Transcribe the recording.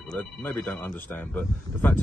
They maybe don't understand, but the fact.